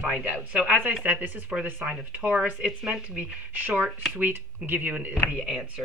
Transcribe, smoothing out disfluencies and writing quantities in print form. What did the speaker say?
Find out. So as I said, this is for the sign of Taurus. It's meant to be short, sweet, and give you the answer.